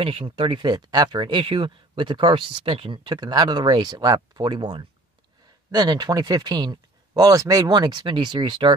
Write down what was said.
Finishing 35th after an issue with the car's suspension took them out of the race at lap 41. Then in 2015, Wallace made one Xfinity Series start,